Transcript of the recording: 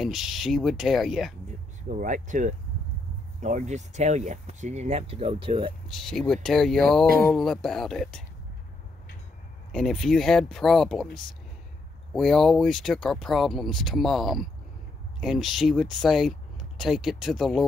And she would tell you. Just go right to it. Or just tell you. She didn't have to go to it. She would tell you all about it. And if you had problems, we always took our problems to Mom. And she would say, take it to the Lord.